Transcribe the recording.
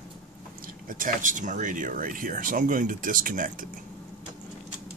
Attached to my radio right here. So I'm going to disconnect it.